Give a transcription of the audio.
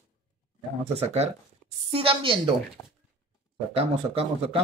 Ya vamos a sacar. Sigan viendo. Sacamos, sacamos, sacamos.